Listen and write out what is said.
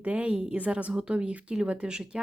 Ідеї і зараз готові їх втілювати в життя.